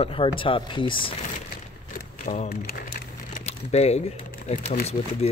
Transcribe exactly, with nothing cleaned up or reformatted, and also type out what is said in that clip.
Hardtop piece um, bag that comes with the vehicle.